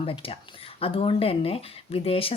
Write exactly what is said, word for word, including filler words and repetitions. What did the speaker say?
പറ്റുക. അതുകൊണ്ട് തന്നെ വിദേശ.